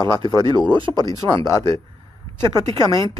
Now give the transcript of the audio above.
Parlate fra di loro e sono partite, sono andate. Cioè praticamente.